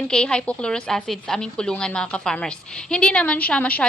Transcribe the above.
K hypochlorous acid sa aming kulungan, mga ka-farmers. Hindi naman siya masyado